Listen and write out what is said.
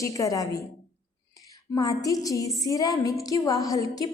करावी. मातीची, सिरॅमिक किंवा हलकी.